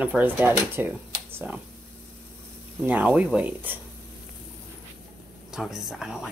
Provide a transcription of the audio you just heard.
For his daddy too. So now we wait. Tonka says, I don't like.